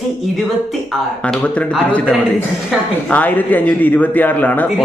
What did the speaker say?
26. 62 തിരിച്ചിട്ടാ മതി. 1526-ലാണ്.